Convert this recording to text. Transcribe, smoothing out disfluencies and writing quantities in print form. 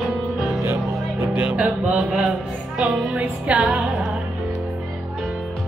The devil, the devil. Above us only sky.